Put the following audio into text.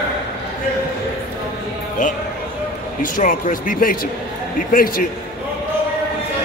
Yep. Be strong, Chris. Be patient. Be patient.